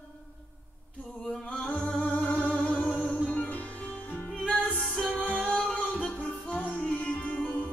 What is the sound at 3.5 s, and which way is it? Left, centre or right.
Music, left.